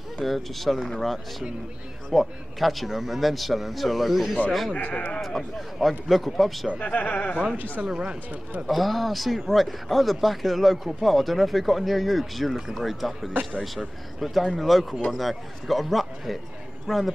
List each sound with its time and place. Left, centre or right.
0.2 s speech: centre
4.7 s speech: left
5.2 s speech: centre
6.8 s speech: left
7.8 s speech: centre
13.3 s speech: right
14.2 s speech: centre